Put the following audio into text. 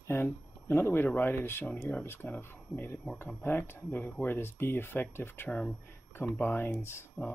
And another way to write it is shown here. I've just kind of made it more compact, where this B effective term combines